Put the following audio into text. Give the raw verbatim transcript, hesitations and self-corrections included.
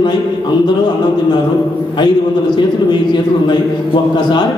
ఉన్నాయి, అందరూ అన్నం తిన్నారు. ఐదు వందల చేతులు వెయ్యి చేతులు ఉన్నాయి. ఒక్కసారి.